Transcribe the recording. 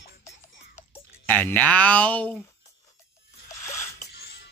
And now.